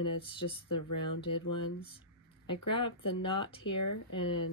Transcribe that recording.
And it's just the rounded ones. I grabbed the knot here and